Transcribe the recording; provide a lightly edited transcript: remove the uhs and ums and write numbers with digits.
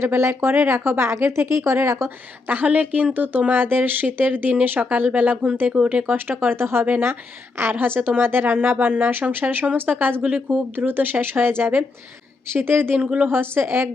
বেলায় করে রাখো বা আগের থেকেই করে রাখো, তাহলে কিন্তু তোমাদের শীতের দিনে সকালবেলা ঘুম থেকে উঠে কষ্ট করতে হবে না। আর হচ্ছে তোমাদের রান্না বান্না, সংসারের সমস্ত কাজগুলি খুব দ্রুত শেষ হয়ে যাবে। শীতের দিনগুলো হচ্ছে এক।